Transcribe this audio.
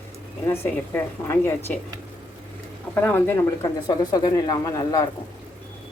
என்ன செய்யறது, வாங்கியாச்சு. அப்போ தான் வந்து நம்மளுக்கு அந்த சொத சொதன்னு இல்லாமல் நல்லாயிருக்கும்.